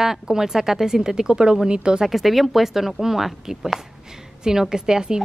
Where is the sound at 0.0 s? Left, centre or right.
Centre.